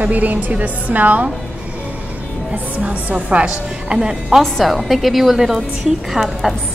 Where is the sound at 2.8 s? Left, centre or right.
Right.